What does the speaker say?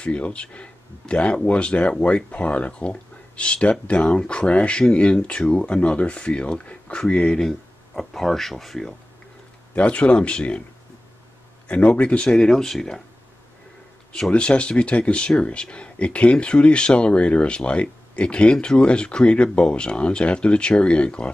Fields. That was that white particle stepped down, crashing into another field, creating a partial field. That's what I'm seeing. And nobody can say they don't see that. So this has to be taken serious. It came through the accelerator as light. It came through as created bosons after the Cherenkov.